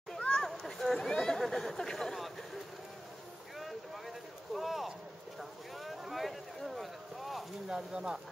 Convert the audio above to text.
みんなあれだな。